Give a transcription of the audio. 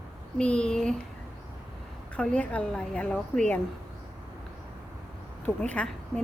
มี เขาเรียกอะไรอะล้อเกวียน ถูกไหมคะไม่